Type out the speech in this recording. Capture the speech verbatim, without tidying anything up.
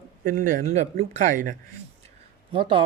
เป็นเหรียญแบบรูปไข่เนี่ย พอต่อ